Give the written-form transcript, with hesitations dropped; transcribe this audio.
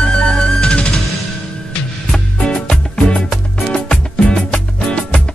(no speech)